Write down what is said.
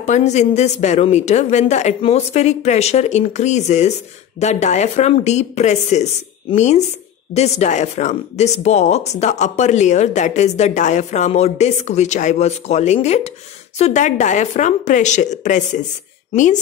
Happens in this barometer, when the atmospheric pressure increases, the diaphragm depresses, means this diaphragm, this box, the upper layer, that is the diaphragm or disc which I was calling it. So that diaphragm presses, means